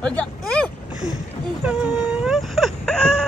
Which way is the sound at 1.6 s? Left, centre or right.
Centre.